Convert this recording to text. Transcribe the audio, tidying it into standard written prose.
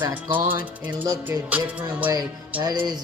Back on and look a different way. That is.